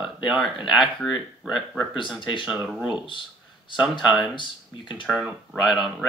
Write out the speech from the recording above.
They aren't an accurate representation of the rules. Sometimes you can turn right on